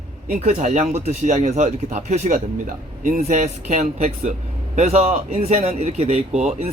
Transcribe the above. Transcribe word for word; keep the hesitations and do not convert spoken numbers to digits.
잉크 잔량부터 시작해서 이렇게 다 표시가 됩니다. 인쇄, 스캔, 팩스. 그래서 인쇄는 이렇게 돼 있고.